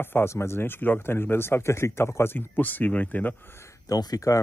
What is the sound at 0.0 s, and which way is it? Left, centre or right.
Speech, left.